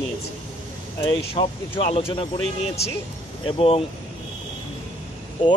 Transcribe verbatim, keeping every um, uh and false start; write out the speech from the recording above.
নিয়েছি, এই সব কিছু আলোচনা করেই নিয়েছি এবং। ওর।